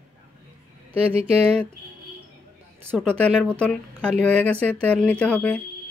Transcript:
তো এদিকে ছোটো তেলের বোতল খালি হয়ে গেছে, তেল নিতে হবে।